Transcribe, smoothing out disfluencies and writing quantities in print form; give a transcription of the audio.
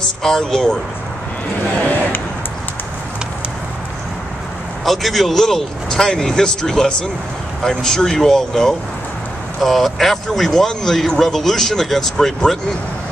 Our Lord. Amen. I'll give you a little tiny history lesson I'm sure you all know. After we won the revolution against Great Britain,